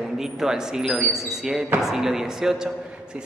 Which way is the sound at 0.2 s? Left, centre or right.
Centre.